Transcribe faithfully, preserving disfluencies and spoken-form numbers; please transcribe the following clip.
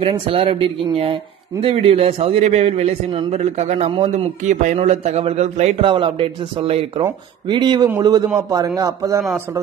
Friends, எல்லாரும் எப்படி இருக்கீங்க? இந்த வீடியோவில் சவுதி அரேபியாவில் வேலை செய்யும் நண்பர்களுக்காக நம்ம வந்து முக்கிய பயனுள்ள தகவல்கள், flight travel updates சொல்ல இருக்கிறோம். வீடியோவை முழுவதுமாக பாருங்கள், அப்போ தான் நான் சொல்கிற.